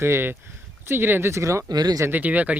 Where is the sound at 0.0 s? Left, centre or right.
Right.